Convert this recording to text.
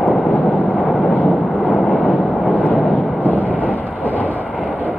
(no speech)